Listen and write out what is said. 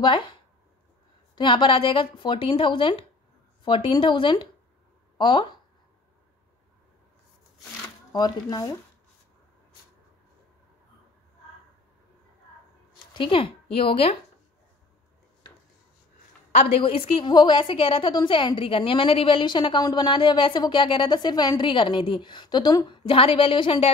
Bye, तो यहाँ पर आ जाएगा 14,000, 14,000 और कितना आएगा, ठीक है, ये हो गया। अब देखो इसकी वो वैसे कह रहा था तुमसे एंट्री करनी है, मैंने रिवैल्यूएशन अकाउंट बना दिया, वैसे वो क्या कह रहा था सिर्फ एंट्री करनी थी, तो तुम जहाँ रिवैल्यूएशन।